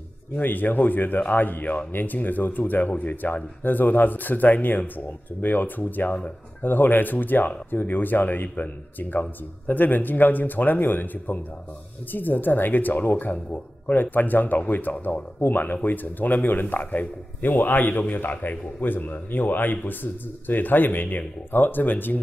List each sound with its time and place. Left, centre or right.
0.4 s speech: left